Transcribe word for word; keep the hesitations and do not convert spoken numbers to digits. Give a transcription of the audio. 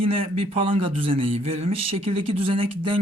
Yine bir palanga düzeneği verilmiş. Şekildeki düzenek.